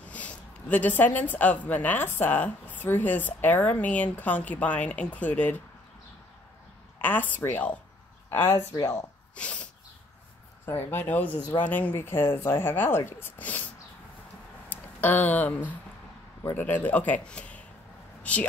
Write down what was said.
The descendants of Manasseh through his Aramean concubine included Asriel. Sorry, my nose is running because I have allergies. Where did I leave? Okay. She